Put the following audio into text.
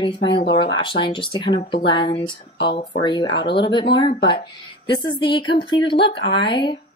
Underneath my lower lash line just to kind of blend All For You out a little bit more. But this is the completed look. I